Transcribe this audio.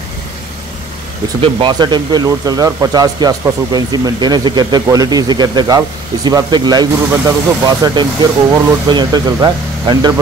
देख सकते हैं 62 एम्पियर लोड चल रहा है और 50 के आसपास फ्रिक्वेंसी मेंटेन है। इसे कहते हैं क्वालिटी, इसे कहते हैं काम। इसी बात पे एक लाइक जरूर बनता है दोस्तों। 62 एम्पियर ओवरलोड पे जनरेटर चल रहा है, 100।